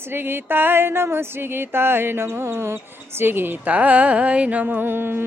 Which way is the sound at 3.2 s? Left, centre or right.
Right.